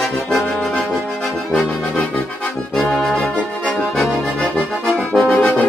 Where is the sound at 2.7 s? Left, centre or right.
Centre.